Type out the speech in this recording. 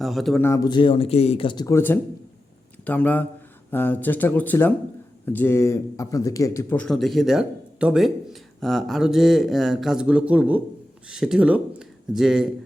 হয়তোবা না বুঝে অনেকেই এই কাজটি করেছেন। তো আমরা চেষ্টা করছিলাম যে আপনাদেরকে একটি প্রশ্ন দেখিয়ে দেওয়ার। তবে আরও যে কাজগুলো করব সেটি হলো যে